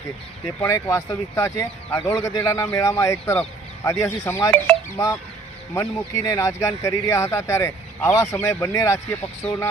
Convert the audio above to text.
તે પણ એક વાસ્તવિકતા છે. આ ગોળ ગધેડાના મેળામાં એક તરફ આદિવાસી સમાજમાં મન મૂકીને નાચગાન કરી રહ્યા હતા, ત્યારે આવા સમયે બંને રાજકીય પક્ષોના